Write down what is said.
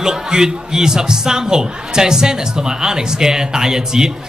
6月23號就係 Sanus 同埋 Alex 嘅大日子。